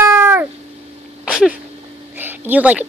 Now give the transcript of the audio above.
You like